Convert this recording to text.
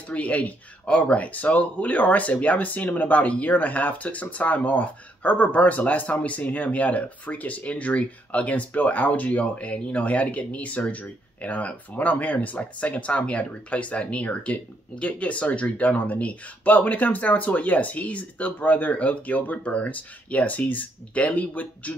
380. All right, so Julio Arce, we haven't seen him in about a year and a half. Took some time off. Herbert Burns, the last time we seen him, he had a freakish injury against Bill Algeo, and, you know, he had to get knee surgery. And from what I'm hearing, it's like the second time he had to replace that knee or get surgery done on the knee. But when it comes down to it, yes, he's the brother of Gilbert Burns. Yes, he's deadly with